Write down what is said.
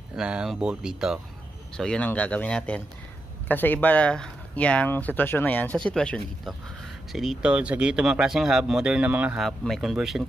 Ng bolt dito. So yun ang gagawin natin. Kasi iba yung sitwasyon na yan sa sitwasyon dito. Kasi dito, sa ganito mga klaseng hub, modern na mga hub, may conversion.